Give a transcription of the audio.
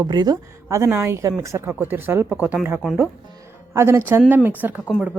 ಕೊಬ್ಬರಿದು. ಅದನ್ನು ಈಗ ಮಿಕ್ಸರ್ಗೆ ಹಾಕೋತೀರಿ. ಸ್ವಲ್ಪ ಕೊತ್ತಂಬರಿ ಹಾಕ್ಕೊಂಡು ಅದನ್ನು ಚಂದ ಮಿಕ್ಸರ್ಗೆ ಹಾಕೊಂಡ್ಬಿಡ್ಬೇಕು.